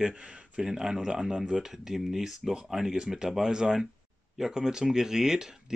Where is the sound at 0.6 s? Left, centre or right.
Centre.